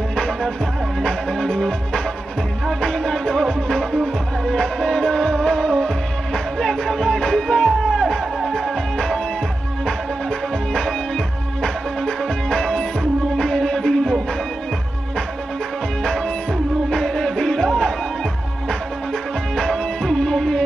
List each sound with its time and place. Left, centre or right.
0.1 s music: centre
2.8 s music: centre
8.4 s music: centre
8.9 s music: centre
10.7 s music: centre
12.4 s music: centre
16.0 s music: centre
19.5 s music: centre